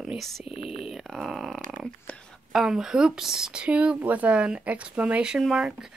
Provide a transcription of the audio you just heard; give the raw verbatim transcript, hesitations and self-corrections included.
Let me see. Um, um, Hoops Tube with an exclamation mark.